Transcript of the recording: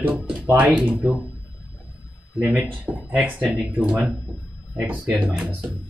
To pi into limit x tending to 1 x square minus 1।